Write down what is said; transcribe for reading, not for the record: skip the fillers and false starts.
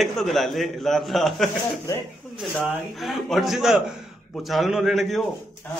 Break तो दिला ले लारला। ब्रेक तो दिला। और सीधा वो छालनो लेने गयो। हाँ।